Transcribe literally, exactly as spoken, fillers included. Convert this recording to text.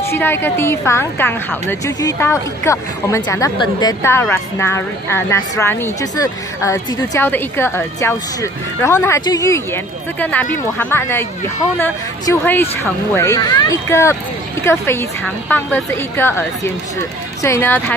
去到一个地方，刚好呢就遇到一个我们讲的 Pendeta Rasna 呃 Nasrani，就是呃基督教的一个呃教士。然后呢，他就预言这个 Nabi Muhammad 呢以后呢就会成为一个一个非常棒的这一个呃先知。所以呢，他。